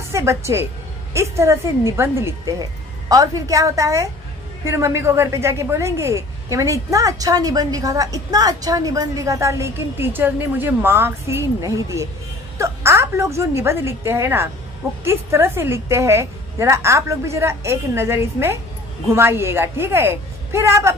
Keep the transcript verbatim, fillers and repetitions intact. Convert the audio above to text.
से बच्चे इस तरह से निबंध लिखते हैं और फिर क्या होता है, फिर मम्मी को घर पे जाके बोलेंगे कि मैंने इतना अच्छा निबंध लिखा था, इतना अच्छा निबंध लिखा था, लेकिन टीचर ने मुझे मार्क्स ही नहीं दिए। तो आप लोग जो निबंध लिखते हैं ना, वो किस तरह से लिखते हैं, जरा आप लोग भी जरा एक नजर इसमें घुमाइएगा, ठीक है। फिर आप।